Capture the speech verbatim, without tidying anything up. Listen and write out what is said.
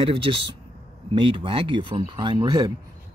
Might have just made Wagyu from prime rib.